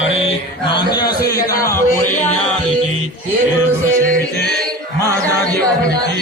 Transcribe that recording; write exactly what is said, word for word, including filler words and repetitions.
नांदी असे तना पुढे या दिती. हे गुरु सेविते माझा जीव.